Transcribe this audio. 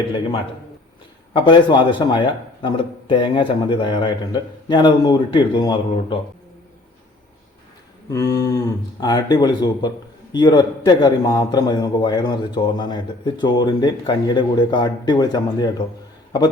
പ്ലേറ്റിലേക്ക് മാറ്റാം. അപ്പോൾ അതേ സ്വാദിഷ്ടമായ നമ്മുടെ തേങ്ങാ ചമ്മന്തി തയ്യാറായിട്ടുണ്ട്. ഞാനതൊന്ന് ഉരുട്ടിയെടുത്തു എന്ന് മാത്രമേ ഉള്ളൂ കേട്ടോ. അടിപൊളി സൂപ്പർ. ഈ ഒരു ഒറ്റ കറി മാത്രം മതി നമുക്ക് വയറ് നിറച്ച് ചോറിനാനായിട്ട്. ഇത് ചോറിന്റെയും കഞ്ഞിയുടെ കൂടെയൊക്കെ അടിപൊളി ചമ്മന്തി കേട്ടോ. അപ്പോൾ.